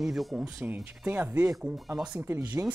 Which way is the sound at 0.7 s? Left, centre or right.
Right.